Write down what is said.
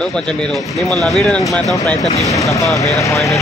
కొంచెం మీరు మిమ్మల్ని నవ్వడానికి మాత్రం ప్రయత్నం చేసాం తప్ప వేరే పాయింట్.